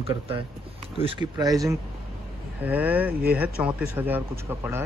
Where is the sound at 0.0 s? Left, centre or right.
Centre.